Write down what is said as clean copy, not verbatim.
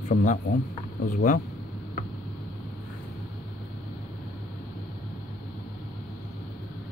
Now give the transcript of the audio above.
From that one as well.